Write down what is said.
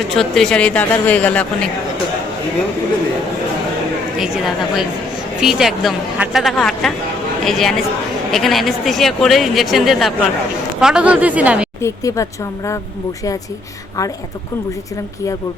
36। আর এই দাদার হয়ে গেল এখন একটু। এই যে দাদা হয়ে গেছে ফিট একদম। হাতটা দেখো, হাতটা। এই যে এখানে অ্যানেস্থেশিয়া করে ইঞ্জেকশন দিয়ে তারপর ফটো তুলতেছি না আমি। দেখতেই পাচ্ছ আমরা বসে আছি, আর এতক্ষণ বসেছিলাম কি আর বলবো।